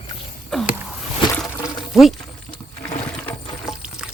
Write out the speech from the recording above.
อุ้ย